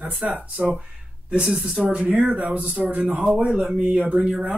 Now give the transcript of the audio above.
That's that. So this is the storage in here. That was the storage in the hallway. Let me bring you around.